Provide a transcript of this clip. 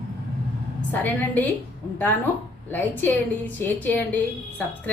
సరేనండి, ఉంటాను. లైక్ చేయండి, షేర్ చేయండి, సబ్స్క్రైబ్.